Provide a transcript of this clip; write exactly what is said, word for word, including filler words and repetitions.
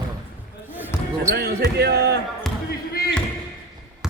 재상이 형 세 개야.